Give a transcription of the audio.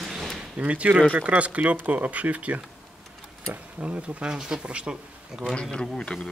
Имитируем как раз клепку обшивки. Так, ну это, наверное, то, про что говорили. Может, другую тогда.